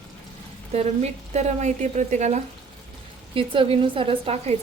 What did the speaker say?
तर मीठ तर माहिती आहे प्रत्येकाला की चवीनुसारच टाकायचं.